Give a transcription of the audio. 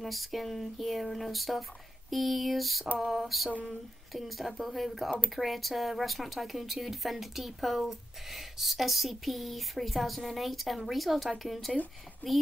My skin here and other stuff. These are some things that I built here. We've got Obby Creator, Restaurant Tycoon 2, Defender Depot, SCP-3008, and Retail Tycoon 2.